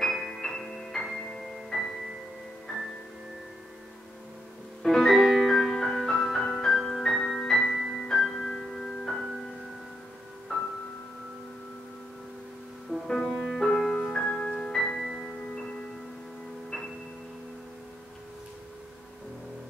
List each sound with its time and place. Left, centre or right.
0.0 s music: centre
4.8 s music: centre
12.9 s music: centre
13.3 s music: centre
13.6 s music: centre